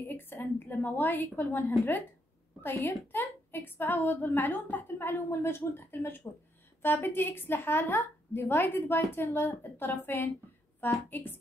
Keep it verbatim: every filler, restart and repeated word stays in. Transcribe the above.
X and لما y equal مية، طيب عشرة x، بعوض المعلوم تحت المعلوم والمجهول تحت المجهول، فبدي x لحالها divided by ten للطرفين، ف x.